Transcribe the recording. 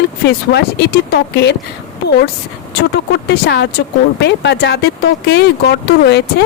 Face wash, এটি ত্বকের পোর্স ছোট করতে সাহায্য করবে বা যাদের ত্বকে গর্ত রয়েছে।